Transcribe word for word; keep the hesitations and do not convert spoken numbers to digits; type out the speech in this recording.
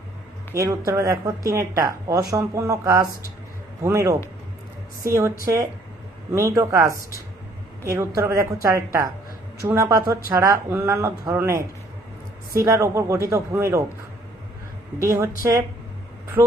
এর উত্তর হবে দেখো তিনেরটা, অসম্পূর্ণ কার্স্ট ভূমিরূপ। সি হচ্ছে মিডোকার্স্ট। এর উত্তর হবে দেখো চারেরটা, চুনাপাথর ছাড়া অন্যান্য ধরনের শিলার ওপর গঠিত ভূমিরূপ। ডি হচ্ছে।